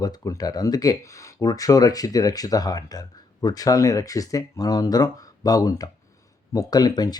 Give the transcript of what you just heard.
బతుకుంటారు. అందుకే వృక్షో రక్షితి రక్షిత అంటారు. వృక్షాలని రక్షిస్తే మనం అందరం బాగుంటాం. మొక్కల్ని పెంచాలి.